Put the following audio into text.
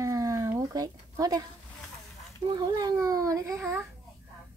烏龜，我哋，哇，好靚啊！你睇下。